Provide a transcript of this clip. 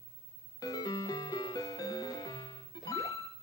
(no speech)